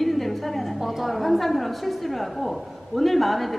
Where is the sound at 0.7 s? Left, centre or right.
Centre.